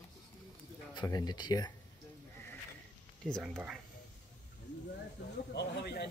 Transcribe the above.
Verwendet hier die Sanwa.